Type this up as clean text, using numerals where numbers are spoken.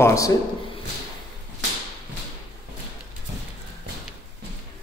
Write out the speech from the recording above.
Faucet.